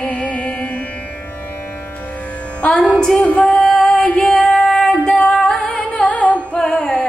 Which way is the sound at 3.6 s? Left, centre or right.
Centre.